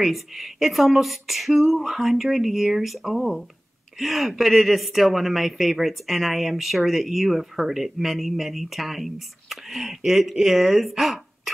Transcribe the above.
It's almost 200 years old, but it is still one of my favorites, and I am sure that you have heard it many, many times. It is.